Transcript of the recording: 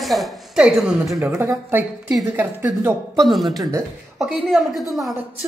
കറക്റ്റായിട്ട് നിന്നിട്ടുണ്ട് കേട്ടോ. ടൈറ്റ് ചെയ്ത് കറക്റ്റ് ഇതിന്റെ ഒപ്പം നിന്നിട്ടുണ്ട്. ഓക്കെ, ഇനി നമുക്കിതൊന്ന് അടച്ച്